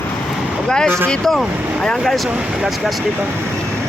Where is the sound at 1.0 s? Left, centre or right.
Centre.